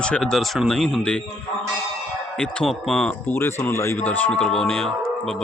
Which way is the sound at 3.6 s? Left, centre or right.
Left.